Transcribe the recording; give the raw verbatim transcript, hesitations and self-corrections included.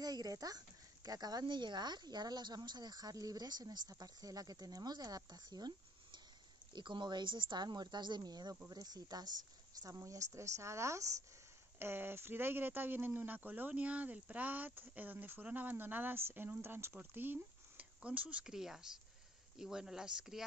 Y Greta, que acaban de llegar y ahora las vamos a dejar libres en esta parcela que tenemos de adaptación. Y como veis, están muertas de miedo, pobrecitas, están muy estresadas. Eh, Frida y Greta vienen de una colonia del Prat, eh, donde fueron abandonadas en un transportín con sus crías. Y bueno, las crías